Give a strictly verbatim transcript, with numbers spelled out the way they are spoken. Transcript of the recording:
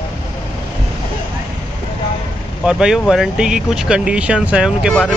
और भाई वारंटी की कुछ कंडीशंस हैं, उनके बारे में।